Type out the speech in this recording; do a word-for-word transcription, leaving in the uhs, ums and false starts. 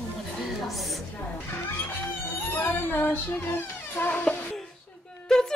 What it is. Watermelon sugar high. That's